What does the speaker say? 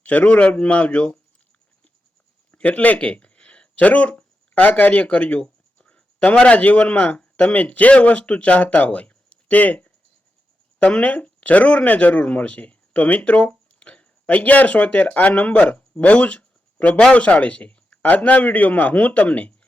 જરૂર અજમાવજો, એટલે કે જરૂર આ કાર્ય કરજો. તમારા જીવનમાં તમે જે વસ્તુ ચાહતા હોય તે તમને જરૂર ને જરૂર મળશે. તો મિત્રો, 1176 આ નંબર બહુ જ પ્રભાવશાળી છે. આજના વિડીયોમાં હું તમને